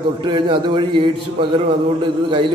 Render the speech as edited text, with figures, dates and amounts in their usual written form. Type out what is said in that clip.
തൊട്ട് കഴിഞ്ഞാൽ അതുവഴി എയ്ഡ്സ് പകരും. അതുകൊണ്ട് ഇത് കയ്യിൽ.